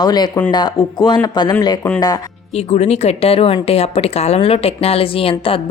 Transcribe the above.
లేకుండా, ఉక్కు అన్న పదం లేకుండా ఈ గుడిని కట్టారు అంటే అప్పటి కాలంలో టెక్నాలజీ ఎంత.